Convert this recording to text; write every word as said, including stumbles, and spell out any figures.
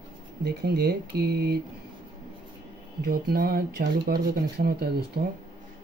देखेंगे कि जो अपना चालू पावर का कनेक्शन होता है दोस्तों।